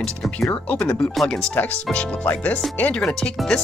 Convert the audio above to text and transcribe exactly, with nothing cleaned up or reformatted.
Into the computer, open the boot plugins text, which should look like this, and you're gonna take this